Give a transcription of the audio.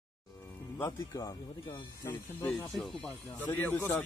Vatikán. Jo, Vatikán. Tam jsem byl na pivku párkrát. 70.